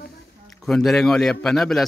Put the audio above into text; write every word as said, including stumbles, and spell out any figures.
Ko'ndalang olyapman, bilasiz.